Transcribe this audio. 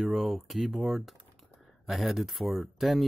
keyboard. I had it for 10